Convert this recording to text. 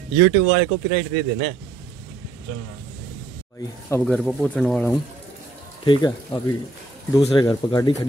YouTube वाले copyright दे देना। चलना। भाई अब घर पर पहुंचने वाला हूँ, ठीक है। अभी दूसरे घर पर गाड़ी खड़ी।